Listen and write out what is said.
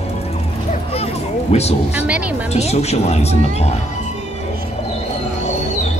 Whistles How many, Mommy? To socialize in the pod.